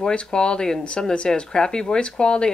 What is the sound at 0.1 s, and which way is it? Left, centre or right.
Speech, left.